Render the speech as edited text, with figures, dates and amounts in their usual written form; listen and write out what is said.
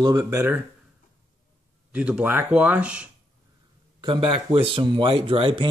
A little bit better. Do the black wash. Come back with some white dry paint.